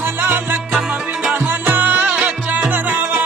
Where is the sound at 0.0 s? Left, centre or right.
Right.